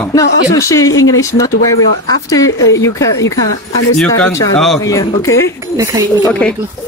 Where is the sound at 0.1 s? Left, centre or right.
Left.